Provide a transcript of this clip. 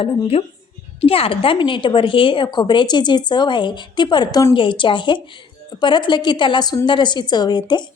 घालून घेऊ. म्हणजे अर्धा मिनिटभर हे खोबऱ्याची जी चव आहे ती परतून घ्यायची आहे. परतलं की त्याला सुंदर अशी चव येते.